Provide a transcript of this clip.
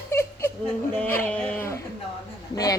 อุ้มแล้ว เมีย